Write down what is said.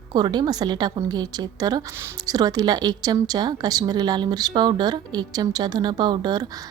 कोरडे मसाले टाकून घ्यायचे. तर सुरुवातीला 1 चमचा काश्मीरी लाल मिर्च पावडर, 1 चमचा धना पावडर.